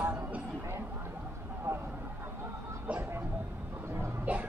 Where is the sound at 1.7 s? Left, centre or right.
Right.